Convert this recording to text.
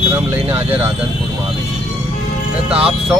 કાર્યક્રમ લઈને આજે રાધનપુરમાં આવી છે. તો આપ સૌ.